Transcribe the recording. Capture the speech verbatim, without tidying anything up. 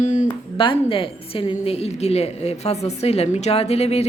Ben de seninle ilgili fazlasıyla mücadele veriyorum.